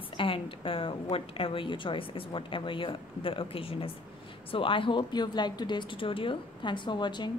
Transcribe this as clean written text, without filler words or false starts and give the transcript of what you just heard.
And whatever your choice is, whatever the occasion is. So I hope you've liked today's tutorial. Thanks for watching.